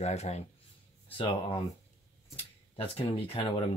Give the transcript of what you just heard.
drivetrain. So that's going to be kind of what I'm